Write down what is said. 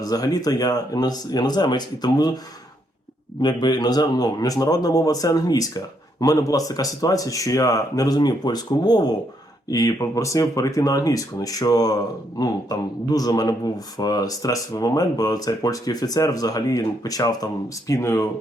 Взагалі-то я іноземець, і тому якби ну, міжнародна мова — це англійська. У мене була така ситуація, що я не розумів польську мову і попросив перейти на англійську. На що, ну, там дуже у мене був стресовий момент, бо цей польський офіцер взагалі почав там з піною.